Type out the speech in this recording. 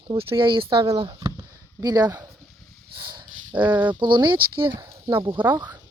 Тому що я її ставила біля полунички на буграх.